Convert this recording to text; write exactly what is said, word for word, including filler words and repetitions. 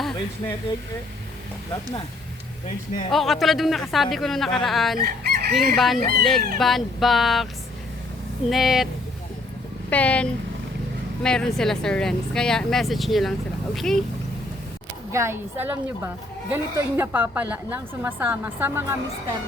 Range net, eh, eh, lahat na. Range net. Oh, katulad nung nakasabi ko nung nakaraan, wing band, leg band, box, net, pen, meron sila Sir Renz. Kaya message niyo lang sila, okay? Guys, alam niyo ba, ganito yung napapala ng sumasama sa mga mister.